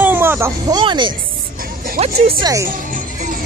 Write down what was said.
Home of the Hornets. What you say?